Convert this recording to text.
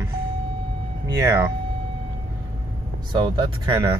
Yeah. So that's kind of